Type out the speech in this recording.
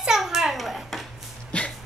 Some hard work.